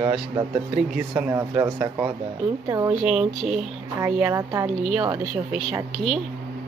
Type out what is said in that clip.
Eu acho que dá até preguiça nela pra ela se acordar. Então, gente, aí ela tá ali, ó. Deixa eu fechar aqui.